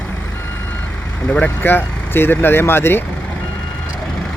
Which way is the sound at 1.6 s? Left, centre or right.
Left.